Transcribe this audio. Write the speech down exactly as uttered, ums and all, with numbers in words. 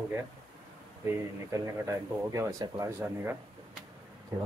हो गया, अभी निकलने का टाइम तो हो गया वैसे क्लास जाने का। थोड़ा।